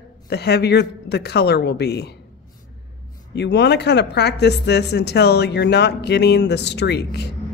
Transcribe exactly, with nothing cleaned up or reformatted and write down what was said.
the heavier the color will be. You wanna kind of practice this until you're not getting the streak.